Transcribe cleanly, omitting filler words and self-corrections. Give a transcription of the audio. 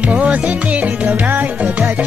Moosinni ni dabraa hin.